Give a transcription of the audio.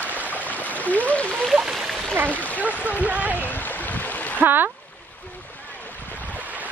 It feels so nice. Huh?